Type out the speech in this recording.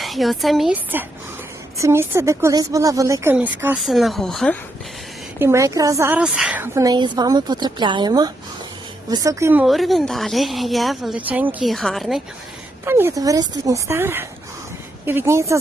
І оце місце, це місце, де колись була велика міська синагога. І ми якраз зараз в неї з вами потрапляємо. Високий мур, він далі є величенький і гарний. Там є товариство Дністер і відніється.